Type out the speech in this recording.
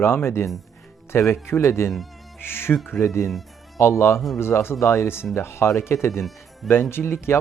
Edin, tevekkül edin, şükredin, Allah'ın rızası dairesinde hareket edin. Bencillik.